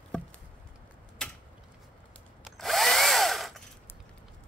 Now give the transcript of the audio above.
(no speech)